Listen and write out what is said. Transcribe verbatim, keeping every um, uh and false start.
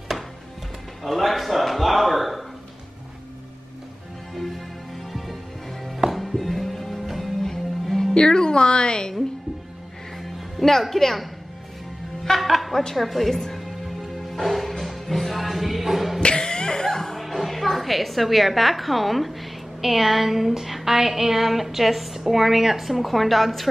Alexa, louder. You're lying. No, get down. Watch her, please. Okay, so we are back home and I am just warming up some corn dogs for